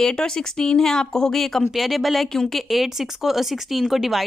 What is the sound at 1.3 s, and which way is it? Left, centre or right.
Speech, centre.